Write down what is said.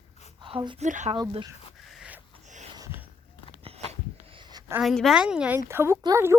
Haldır haldır. Yani ben yani tavuklar yok.